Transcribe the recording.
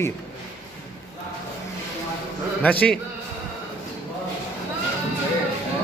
ماشي.